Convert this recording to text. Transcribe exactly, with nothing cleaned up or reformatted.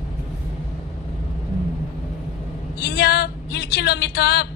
인역 일 킬로미터 앞.